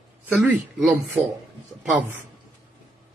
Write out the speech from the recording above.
C'est lui l'homme fort, c'est pas vous.